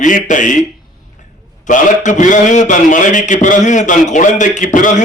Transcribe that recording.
வீட்டை தனக்கு பிறகு, தன் மனைவிக்கு பிறகு, தன் குழந்தைக்கு பிறகு.